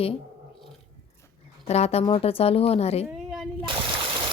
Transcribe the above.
तर आता मोटर चालू होणार आहे.